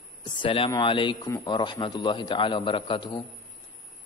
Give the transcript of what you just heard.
അസ്സലാമു അലൈക്കും വറഹ്മത്തുള്ളാഹി തആല വബറകാതുഹു.